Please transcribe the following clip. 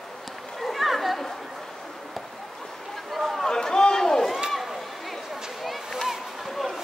Ale komu?